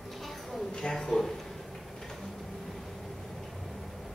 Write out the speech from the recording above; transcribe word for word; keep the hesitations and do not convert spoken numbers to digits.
แค่คุณ แค่คุณ